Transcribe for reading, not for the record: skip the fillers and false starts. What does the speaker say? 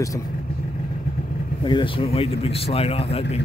System. Look at this, wait the big slide off that big.